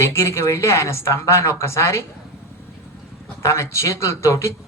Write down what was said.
దగ్గరికి వెళ్ళి ఆయన స్తంభాన్ని ఒక్కసారి తన చేతులతోటి.